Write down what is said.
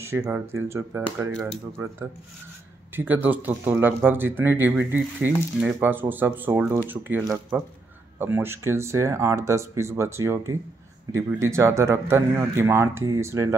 हर दिल जो प्यार करेगा, हेलो ब्रदर। ठीक है दोस्तों, तो लगभग जितनी डीवीडी थी मेरे पास वो सब सोल्ड हो चुकी है लगभग। अब मुश्किल से 8-10 पीस बची होगी। डीवीडी ज़्यादा रखता नहीं और डिमांड थी इसलिए।